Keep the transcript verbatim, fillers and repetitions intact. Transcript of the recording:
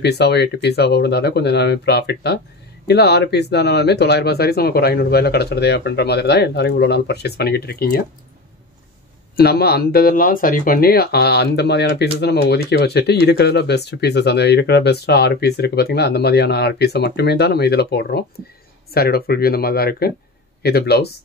பீஸாவோ எட்டு பீஸாவோ இருந்தாலும் கொஞ்சம் ப்ராஃபிட் தான். இல்லை ஆறு பீஸ் தானாலுமே தொள்ளாயிரம் ரூபாய் சாரீஸ் நமக்கு ஒரு ஐநூறுரூபாயில கிடச்சிடுதே அப்படின்ற மாதிரி தான் எல்லாரும் இவ்வளோ நாள் பர்ச்சேஸ் பண்ணிக்கிட்டு இருக்கீங்க. நம்ம அந்த இதெல்லாம் சரி பண்ணி அந்த மாதிரியான பீசஸ் நம்ம ஒதுக்கி வச்சுட்டு இருக்கிறதுல பெஸ்ட் பீசஸ், அந்த இருக்கிற பெஸ்ட்டாக ஆறு பீஸ் இருக்குது பார்த்தீங்கன்னா, அந்த மாதிரியான ஆறு பீஸை மட்டுமே தான் நம்ம இதில் போடுறோம். சாரியோட ஃபுல் வியூ இந்த மாதிரி தான் இருக்குது. இது ப்ளவுஸ்.